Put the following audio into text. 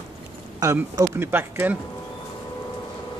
Open it back again.